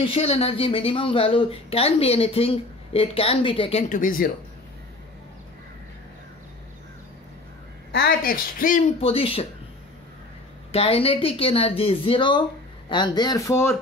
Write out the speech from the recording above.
Potential energy minimum value can be anything, it can be taken to be 0. At extreme position, kinetic energy is 0 and therefore